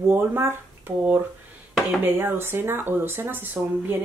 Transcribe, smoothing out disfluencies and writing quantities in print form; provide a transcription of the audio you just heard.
Walmart por media docena o docena si son bien.